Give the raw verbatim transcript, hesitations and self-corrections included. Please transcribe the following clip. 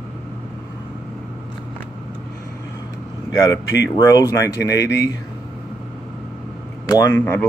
Got a Pete Rose nineteen eighty-one, I believe.